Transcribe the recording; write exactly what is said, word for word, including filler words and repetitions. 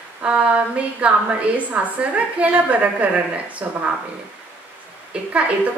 මේ ගම ඒ සසර කෙලවර කරන ස්වභාවය. එක. එතකොට.